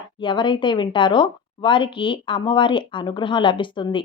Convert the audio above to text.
ఎవరైతే వింటారో వారికి అమ్మవారి అనుగ్రహం లభిస్తుంది.